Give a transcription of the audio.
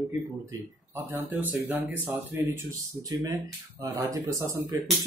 की पूर्ति। आप जानते हो संविधान की 7वीं अनुसूची में राज्य प्रशासन पे कुछ